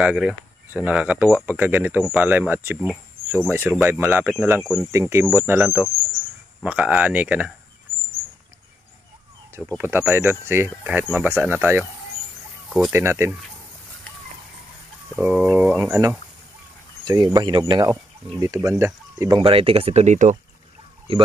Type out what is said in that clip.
Kaagri. So nakakatuwa pagka ganitong palay ma-achieve mo. So may survive, malapit na lang, kunting kimbot na lang to, makaani ka na. So pupunta tayo doon. Sige, kahit mabasa na tayo, kutin natin. So ang ano, so yung iba hinog na nga oh. Dito banda. Ibang variety kasi ito dito. Iba.